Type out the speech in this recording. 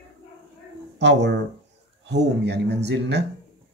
Our home يعني منزلنا.